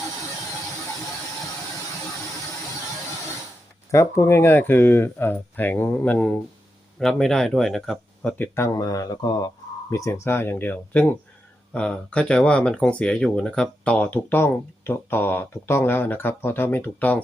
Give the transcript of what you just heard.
ครับพูดง่ายๆคือแผงมัน รับไม่ได้ด้วยนะครับก็ติดตั้งมาแล้วก็มีเสียงซ่าอย่างเดียว ซึ่ง เข้าใจว่ามันคงเสียอยู่นะครับ ต่อถูกต้อง แล้วนะครับ เพราะถ้าไม่ถูกต้อง